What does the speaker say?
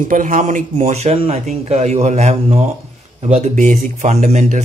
Simple harmonic motion, I think you all have know about the basic fundamental.